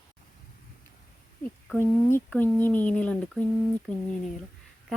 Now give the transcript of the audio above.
ഈ കുഞ്ഞി കുഞ്ഞി മീനുകളുണ്ട്, കുഞ്ഞി കുഞ്ഞി മീനുകൾ.